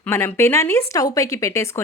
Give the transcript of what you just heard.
మనం పెనాన్ని స్టవ్ పైకి పెట్టేసుకొని.